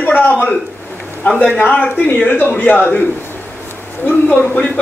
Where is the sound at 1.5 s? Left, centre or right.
Left.